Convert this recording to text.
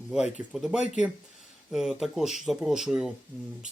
Лайки, вподобайки. Також запрошую.